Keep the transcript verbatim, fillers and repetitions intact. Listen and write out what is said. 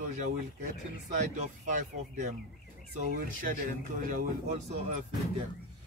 We'll get inside of five of them. So we'll share the enclosure. We'll also uh, feed them.